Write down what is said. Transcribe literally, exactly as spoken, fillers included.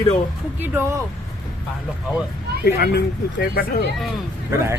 Dough Cookie dough ปลาลกเขาอ่ะ อีกอันหนึงคือเค้ก batter อืม ไปไหน